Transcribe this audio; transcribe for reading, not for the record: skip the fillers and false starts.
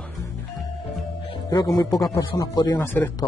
Creo que muy pocas personas podrían hacer esto.